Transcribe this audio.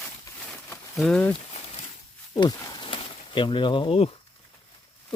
เออ โอ้ เต็มเลยครับโอ้